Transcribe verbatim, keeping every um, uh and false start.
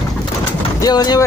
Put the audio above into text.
Дело не в